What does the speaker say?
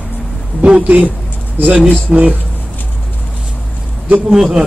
Бути замість них, допомагати.